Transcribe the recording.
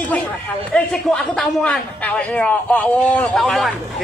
Sik aku tak omongan. Awake rokok. Tak omongan.